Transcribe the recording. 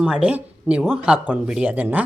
ಮಾಡಿ ನೀವು ಹಾಕ್ಕೊಂಡ್ಬಿಡಿ ಅದನ್ನು.